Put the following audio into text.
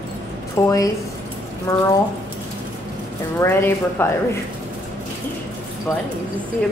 Toys, Merle, and red apricot everywhere. It's funny to see a